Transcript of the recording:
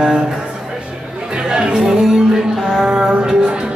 Came to town just to